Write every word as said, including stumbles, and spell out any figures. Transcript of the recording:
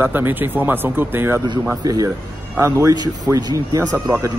Exatamente a informação que eu tenho é a do Gilmar Ferreira. A noite foi de intensa troca de